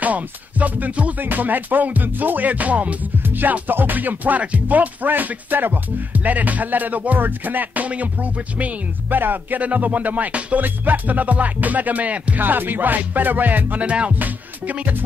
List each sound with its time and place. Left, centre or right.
0.0 s music: right